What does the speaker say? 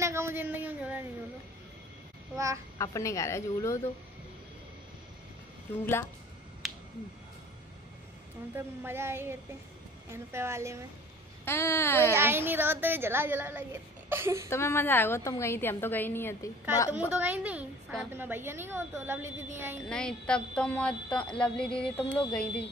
कहूँ जिंदगी में झूला नहीं झूलो। वाह। अपने घर है झूलो तो झूला। उन पे मजा आई कहते इन पे वाले में। कोई आई नहीं रहो तो जला जला लगे थे। तुम्हें मजा आएगा, तुम गई थी, हम तो गई नहीं थी। तुम तो गई थी साथ में, भैया नहीं गए तो लवली दीदी आई थी। नहीं तब तुम और तो लवली दीदी तुम लोग गई थी।